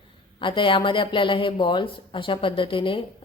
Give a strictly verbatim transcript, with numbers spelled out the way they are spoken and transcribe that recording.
आता यामध्ये आपल्याला हे बॉल्स अशा पद्धतीने.